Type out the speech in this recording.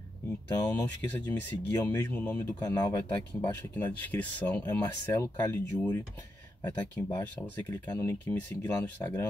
Então não esqueça de me seguir, é o mesmo nome do canal, vai estar aqui embaixo aqui na descrição, é Marcelo Caligiuri, vai estar aqui embaixo, só você clicar no link e me seguir lá no Instagram.